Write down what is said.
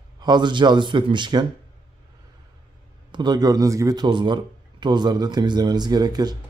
Hazır cihazı sökmüşken burada gördüğünüz gibi toz var. Tozları da temizlemeniz gerekir.